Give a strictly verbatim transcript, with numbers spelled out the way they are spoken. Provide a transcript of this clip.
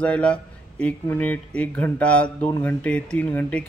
जायला एक मिनिट, एक घंटा, दोन घंटे, तीन घंटे.